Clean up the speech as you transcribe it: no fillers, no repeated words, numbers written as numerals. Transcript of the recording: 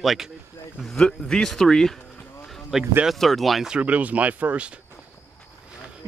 Like, these three, like their third line through, but it was my first.